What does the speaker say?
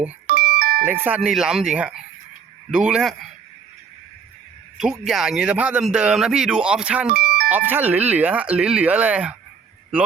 เล็กซัสนี่ล้ำจริงฮะ ดูเลยฮะ ทุกอย่างอยู่ในสภาพเดิมๆนะพี่ดูออปชั่น ออปชั่นเหลือๆฮะเหลือๆเลย